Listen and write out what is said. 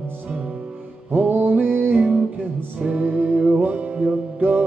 Only you can say what you're gonna.